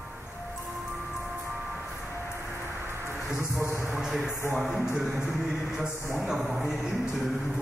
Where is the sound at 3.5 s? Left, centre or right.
Right.